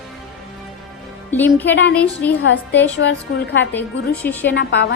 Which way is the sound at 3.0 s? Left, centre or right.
Left.